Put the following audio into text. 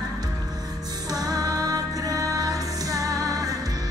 Sua graça.